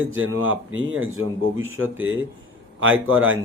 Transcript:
যেন আপনি একজন ভবিষ্যতে আয়কর আইন।